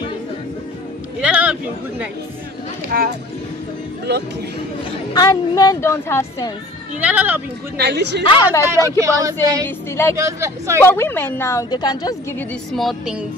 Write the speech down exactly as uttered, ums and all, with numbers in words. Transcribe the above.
It ended up in good night. Uh, blocking. And men don't have sense. It ended up in good night. I and my friend keep on saying this thing. Like, like, sorry. For women now, they can just give you these small things.